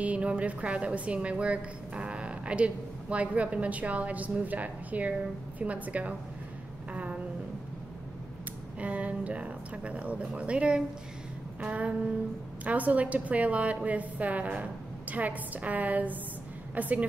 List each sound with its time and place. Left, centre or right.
0.0 s a woman's voice: centre
6.9 s a sound: centre
8.7 s a woman's voice: centre